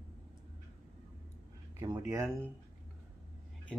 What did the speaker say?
Kemudian.